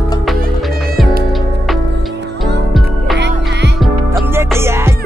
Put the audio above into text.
Tấm giác chị về.